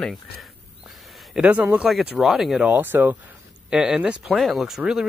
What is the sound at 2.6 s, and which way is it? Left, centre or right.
Speech, right.